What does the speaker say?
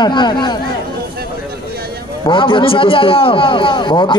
बहुत ही अच्छी कुश्ती, बहुत ही।